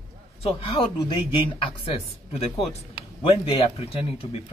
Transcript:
So how do they gain access to the courts when they are pretending to be